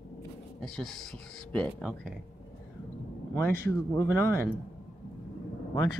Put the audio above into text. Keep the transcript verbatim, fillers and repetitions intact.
That's just spit. Okay. Why aren't you moving on? Why don't